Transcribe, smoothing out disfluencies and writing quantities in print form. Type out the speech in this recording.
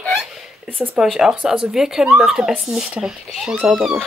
Ist das bei euch auch so? Also wir können nach dem Essen nicht direkt die Küche sauber machen.